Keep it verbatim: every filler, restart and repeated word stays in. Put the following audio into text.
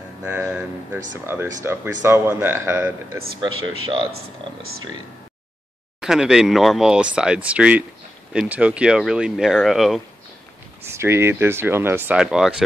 And then there's some other stuff. We saw one that had espresso shots on the street. Kind of a normal side street in Tokyo, really narrow street. There's real no sidewalks.